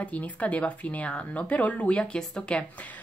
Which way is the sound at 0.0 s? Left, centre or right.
Centre.